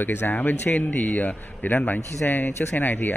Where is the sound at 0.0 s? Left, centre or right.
Left.